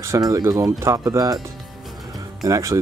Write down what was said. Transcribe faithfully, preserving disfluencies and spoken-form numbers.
Center that goes on top of that. And actually